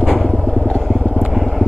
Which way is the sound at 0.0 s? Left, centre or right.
Centre.